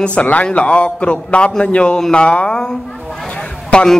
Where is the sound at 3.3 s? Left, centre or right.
Centre.